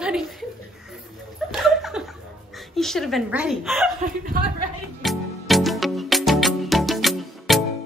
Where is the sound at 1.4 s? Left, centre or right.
Centre.